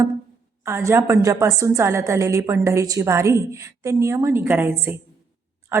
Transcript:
आजा पंजापासून चालत आलेली पंढरीची वारी ते नियमाने करायचे.